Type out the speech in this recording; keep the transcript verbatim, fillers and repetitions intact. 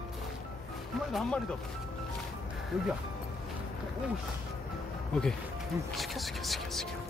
한 마리 더, 한 마리 더. 여기야. 오씨. 오케이. 숙여, 숙여, 숙여, 숙여.